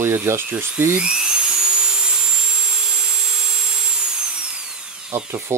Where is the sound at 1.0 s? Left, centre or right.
Centre.